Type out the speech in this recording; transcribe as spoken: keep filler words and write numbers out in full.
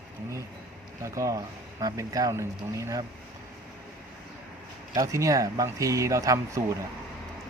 ตรงนี้ แล้วก็มาเป็น เก้าหนึ่ง ตรงนี้นะครับ แล้วทีเนี้ยบางทีเราทำสูตรอะ